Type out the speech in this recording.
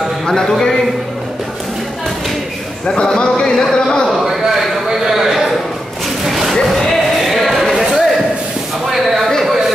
Anda tú, Kevin. Levanta la mano, Kevin, levanta la mano. Bien, eso es. Apóyate, apóyate.